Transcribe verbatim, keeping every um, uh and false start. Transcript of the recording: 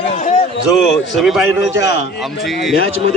जो सेमीफायनलच्या आमची मॅच मध्ये.